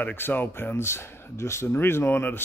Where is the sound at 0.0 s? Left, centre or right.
Left.